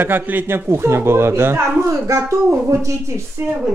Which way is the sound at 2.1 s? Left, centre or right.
Right.